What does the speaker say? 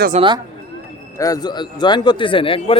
আছে না, জয়েন করতেছেন একবারে।